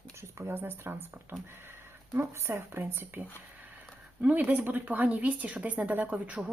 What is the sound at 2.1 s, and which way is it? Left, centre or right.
Speech, right.